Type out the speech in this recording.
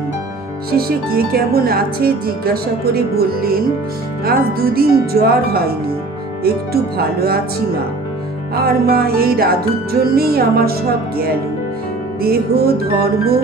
শেষে কে কেমন আছে জিজ্ঞাসা করে বললেন, আজ দুদিন জ্বর হয়নি, একটু ভালো আছি মা। আর মা, এই রাধুর জন্যেই আমার সব গেল, দেহ ধর্ম।